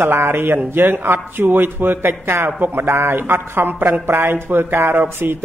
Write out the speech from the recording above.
សាលារៀន យើងអត់ជួយធ្វើកិច្ចការឪពុកម្ដាយ អត់ខំប្រឹងប្រែងធ្វើការរកស៊ី។